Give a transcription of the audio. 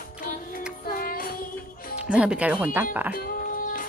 แล้วปี้ไก่เป๋นคนตักป๋า